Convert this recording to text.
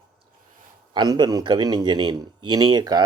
அன்பன் கவிநெஞ்சனின் இனிய.